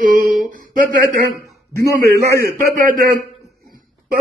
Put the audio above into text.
Oh, pepper them. Dino Melaye, pepper them.